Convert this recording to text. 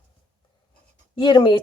20'yi.